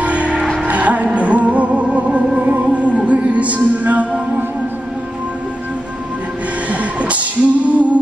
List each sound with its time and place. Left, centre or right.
0.0 s music: right
6.7 s music: right